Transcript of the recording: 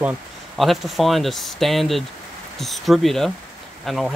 One. I'll have to find a standard distributor and I'll